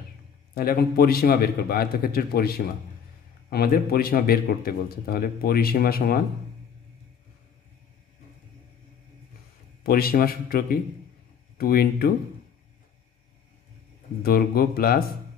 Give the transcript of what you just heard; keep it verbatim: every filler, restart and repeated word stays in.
তাহলে এখন পরিসীমা বের করবো, আয়তক্ষেত্রের পরিসীমা আমাদের পরিসীমা বের করতে বলছে। তাহলে পরিসীমা সমান, পরিসীমা সূত্র কি? টু ইন্টু দৈর্ঘ্য প্লাস।